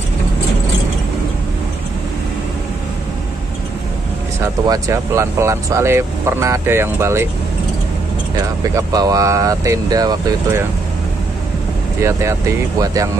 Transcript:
Satu aja pelan-pelan, soalnya pernah ada yang balik ya, pick up bawa tenda waktu itu ya. Jadi hati-hati buat yang